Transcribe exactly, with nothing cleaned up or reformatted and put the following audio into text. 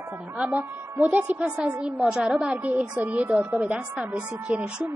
کنم. اما مدتی پس از این ماجرا برگه احضاریه دادگاه به دستم رسید که نشون.